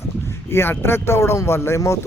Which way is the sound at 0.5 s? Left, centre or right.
Left.